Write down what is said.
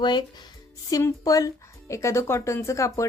एक सिंपल एखादं कॉटनचं कापड.